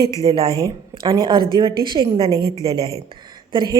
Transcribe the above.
घेतलेलं आहे आणि अर्धी वाटी शेंगदाणे घेतलेले आहेत. तर हे.